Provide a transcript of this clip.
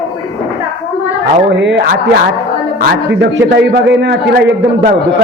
अहो, हे अति दक्षता विभाग आहे ना, तिला एकदम दुकान.